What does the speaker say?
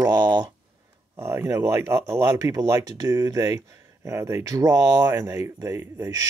Draw, you know, like a lot of people like to do. They draw and they